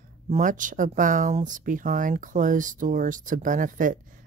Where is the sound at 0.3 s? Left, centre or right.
Right.